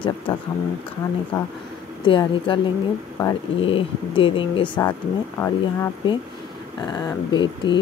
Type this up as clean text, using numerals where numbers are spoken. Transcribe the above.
जब तक हम खाने का तैयारी कर लेंगे, पर ये दे देंगे साथ में। और यहाँ पे बेटी।